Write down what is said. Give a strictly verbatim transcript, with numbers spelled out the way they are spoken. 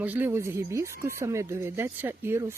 Можливо, з гібіскусами доведеться і.